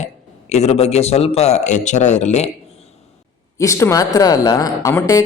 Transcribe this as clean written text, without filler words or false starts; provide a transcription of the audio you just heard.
ಇದ್ರ ಬಗ್ಗೆ ಸ್ವಲ್ಪ ಎಚ್ಚರ ಇರಲಿ. ಇಷ್ಟು ಮಾತ್ರ ಅಲ್ಲ, ಅಮಟೆ.